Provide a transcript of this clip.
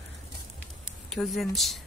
Közlenmiş.